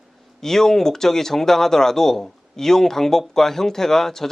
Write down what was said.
이용 목적이 정당하더라도 이용 방법과 형태가